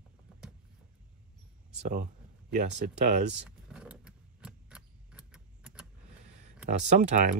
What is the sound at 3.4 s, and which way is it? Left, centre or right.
Keys jangling, centre.